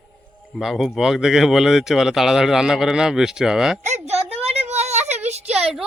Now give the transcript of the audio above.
বাবু বক দেখে বলে দিচ্ছে, বলে তাড়াতাড়ি রান্না করে না, বৃষ্টি হবে। হ্যাঁ? যতবারই বল আসে বৃষ্টি হয়।